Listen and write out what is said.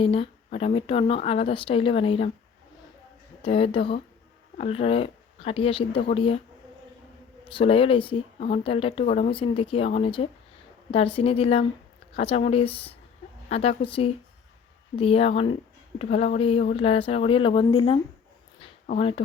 না, বাট আমি একটু অন্য আলাদা স্টাইলে বানাইলাম। তো দেখো, আলুটারে কাটিয়া সিদ্ধ করিয়া চুলাইও লাইছি। এখন তেলটা একটু গরম হয়েছে দেখি, এখন যে দারচিনি দিলাম, কাঁচামরিচ, আদা কুচি দিয়ে এখন একটু ভালো করে ইয়ে করে লাড়াচাড়া করিয়ে লবণ দিলাম। এখন একটু।